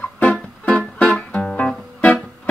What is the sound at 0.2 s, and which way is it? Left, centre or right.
Music, centre.